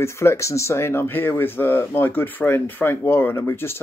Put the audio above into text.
With Flex and Saying, I'm here with my good friend Frank Warren, and we've just